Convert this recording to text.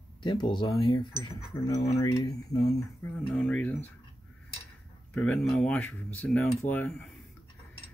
Dimples on here for no unknown reasons. Preventing my washer from sitting down flat.